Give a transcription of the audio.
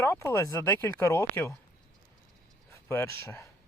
Трапилось за декілька років вперше.